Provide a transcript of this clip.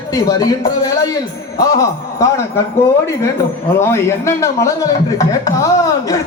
வருகின்ற வேளையில் ஆஹா காண கண்கோடி வேண்டும். அவை என்னென்ன மலர்கள் என்று கேட்டால்.